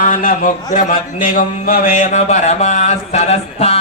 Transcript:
ముగ్రమగ్నిగుం భవేమ పరమాస్తరస్థా.